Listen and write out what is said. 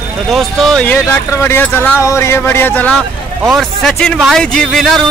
तो दोस्तों ये ट्रैक्टर बढ़िया चला और ये बढ़िया चला और सचिन भाई जी विनर।